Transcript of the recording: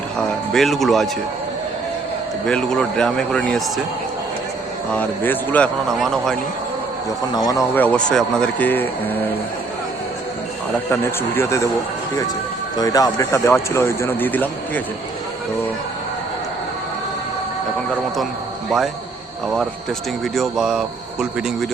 বেল্টগুলো আছে, তো বেল্টগুলো ড্রামে করে নিয়ে এসছে। আর বেসগুলো এখনও নামানো হয়নি, যখন নামানো হবে অবশ্যই আপনাদেরকে আর একটা নেক্সট ভিডিওতে দেবো, ঠিক আছে। তো এটা আপডেটটা দেওয়ার ছিল, ওই জন্য দিয়ে দিলাম, ঠিক আছে। তো এখনকার মতন বাই, আবার টেস্টিং ভিডিও বা ফুল ফিটিং ভিডিও।